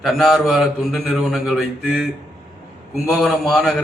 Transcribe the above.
தன்னார்வ தொண்டு நிறுவனங்கள் வைத்து கும்பகோணம் மாநகர.